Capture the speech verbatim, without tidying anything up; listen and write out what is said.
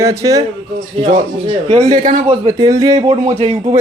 আছে। তেল দিয়ে কেন বসবে? তেল দিয়েই বোর্ড মোছে ইউটিউবে।